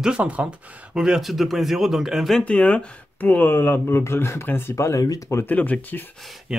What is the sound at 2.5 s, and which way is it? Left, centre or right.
Speech, centre.